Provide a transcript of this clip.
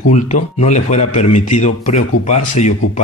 Culto no le fuera permitido preocuparse y ocupar.